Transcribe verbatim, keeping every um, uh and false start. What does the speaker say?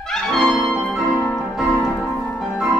(no speech)